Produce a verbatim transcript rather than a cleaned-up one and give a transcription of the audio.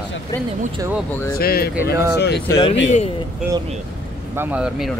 Se aprende mucho de vos porque, que, Sí, porque no soy, estoy lo, que se lo dormido. olvide. Estoy dormido. Vamos a dormir un